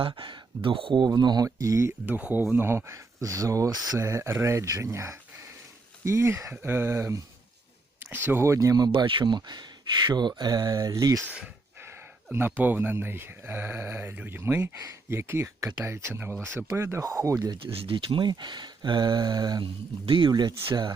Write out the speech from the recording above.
Духовного і духовного зосередження. І сьогодні ми бачимо, що ліс наповнений людьми, які катаються на велосипедах, ходять з дітьми, дивляться.